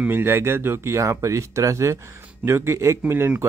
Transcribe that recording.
मिल जाएगा, जो कि यहाँ पर इस तरह से, जो कि 1 मिलियन।